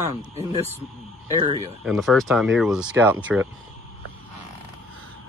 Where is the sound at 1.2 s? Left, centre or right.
Centre.